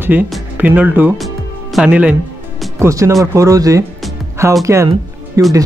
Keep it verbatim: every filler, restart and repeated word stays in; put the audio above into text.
Phenol to aniline. Question number four ହେଉଛି, how can you?